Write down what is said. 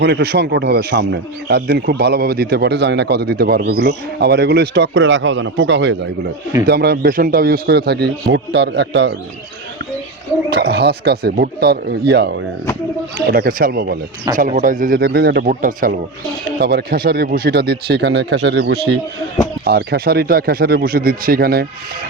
এখন একটু সংকট হবে সামনে, একদিন খুব ভালোভাবে দিতে পারে, জানি না কত দিতে পারবে এগুলো। আবার এগুলো স্টক করে রাখাও যায় না, পোকা হয়ে যায় এগুলো। তো আমরা বেসনটাও ইউজ করে থাকি। ভুট্টার একটা হাস্ক আছে, ভুট্টার ওটাকে স্যালবো বলে, স্যালবোটা যে দেখলেন এটা ভুট্টার স্যালবো। তারপরে খেসারির ভুসিটা দিচ্ছি এখানে, খেসারির ভুসি, আর খেসারির ভুসি দিচ্ছি এখানে।